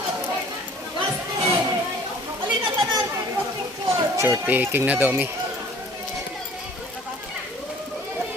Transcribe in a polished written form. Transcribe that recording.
Justin! Alina tanan, group picture. Picture taking na daw mi.